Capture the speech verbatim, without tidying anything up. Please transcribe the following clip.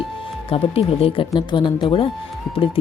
కాబట్టి హృదయ కఠినత్వాన్ని అంతా కూడా ఇప్పుడే.